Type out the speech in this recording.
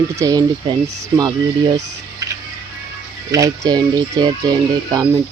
చేయండి ఫ్రెండ్స్. మా videos like చేయండి, షేర్ చేయండి, కామెంట్.